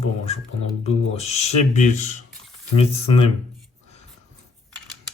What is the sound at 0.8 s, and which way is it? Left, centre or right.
Speech, left.